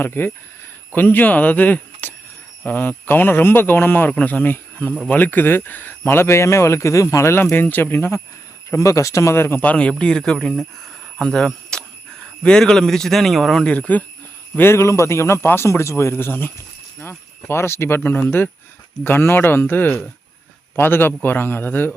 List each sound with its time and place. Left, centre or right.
0.0 s speech: left
8.7 s a man's voice: left
9.6 s a man's voice: centre
13.7 s speech: left
14.5 s speech: left